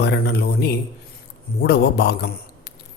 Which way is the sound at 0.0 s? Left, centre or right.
Left.